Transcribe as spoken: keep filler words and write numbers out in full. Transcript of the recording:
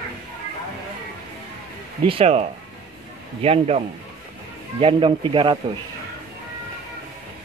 Diesel Jandong, Jandong tiga ratus.